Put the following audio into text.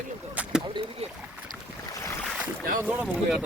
അവിടെ ഇരിക്കേ. ഞാൻ ഒന്നുകൂടെ മുങ്ങി കേട്ടോ.